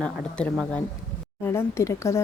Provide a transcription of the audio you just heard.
അടുത്തൊരു മകൻ. നടൻ, തിരക്കഥാ.